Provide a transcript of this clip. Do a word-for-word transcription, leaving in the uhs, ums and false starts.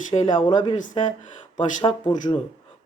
Şeyler olabilirse Başak Burcu.